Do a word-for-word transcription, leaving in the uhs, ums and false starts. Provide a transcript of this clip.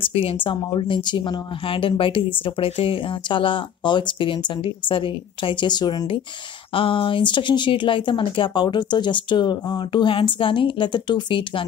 Experience. ఆ mould నుంచి మనం హ్యాండ్ని బయటకు తీసేటప్పుడు అయితే చాలా బాగా ఎక్స్పీరియన్స్ అండి. ఒకసారి ట్రై చేసి చూడండి. ఇన్స్ట్రక్షన్ షీట్లో అయితే మనకి ఆ పౌడర్తో just two hands కానీ లేకపోతే టూ ఫీట్ కానీ.